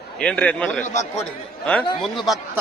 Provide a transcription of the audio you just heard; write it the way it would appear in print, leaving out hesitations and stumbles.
ಏನ್ರಿ ಯಜಮಾನ್ರಿ? ಮುಂದ್ಲ ಬಾಕ್ ಕೊಡಿ. ಹಾ? ಮುಂದ್ಲ ಬಾಕ್.